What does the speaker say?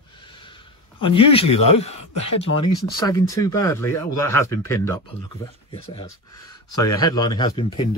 Unusually though, the headlining isn't sagging too badly, although it has been pinned up by the look of it. Yes, it has. So yeah, headlining has been pinned.